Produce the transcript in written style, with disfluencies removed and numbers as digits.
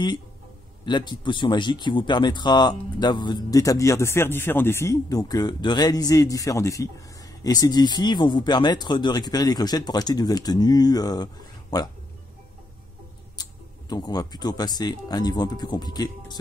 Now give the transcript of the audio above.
La petite potion magique qui vous permettra d'établir, de faire différents défis, donc de réaliser différents défis. Et ces défis vont vous permettre de récupérer des clochettes pour acheter de nouvelles tenues. Voilà. Donc on va plutôt passer à un niveau un peu plus compliqué.